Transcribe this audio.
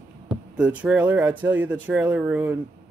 The trailer, I tell you, the trailer ruined.